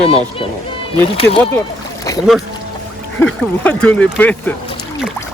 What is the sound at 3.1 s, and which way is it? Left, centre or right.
Speech, centre.